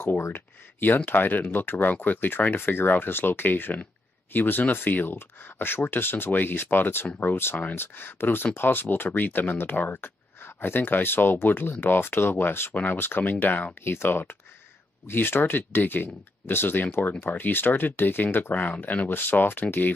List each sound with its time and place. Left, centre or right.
0.3 s speech: left
12.7 s speech: left
13.8 s speech: left